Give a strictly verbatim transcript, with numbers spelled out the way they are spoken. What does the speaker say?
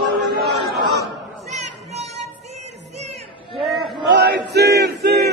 شيخ رائد سير سير.